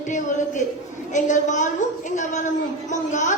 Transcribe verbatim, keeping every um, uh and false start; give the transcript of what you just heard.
உலகு. எங்கள் வாழ்வும் எங்கள் வளமும் மங்கா.